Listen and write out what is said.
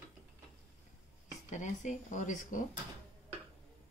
इस तरह से, और इसको।